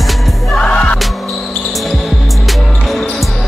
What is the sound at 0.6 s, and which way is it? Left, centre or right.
Music, centre.